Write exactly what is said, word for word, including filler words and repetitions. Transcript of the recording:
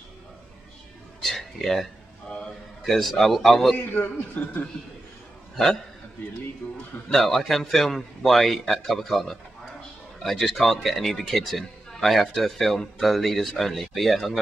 Yeah. Because I, I will. Illegal. Huh? That'd be illegal. No, I can film Y at Copacabana. I just can't get any of the kids in. I have to film the leaders only. But yeah, I'm gonna.